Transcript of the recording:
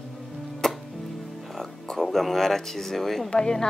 Abakobwa mwarakize we. Umva ye, nta.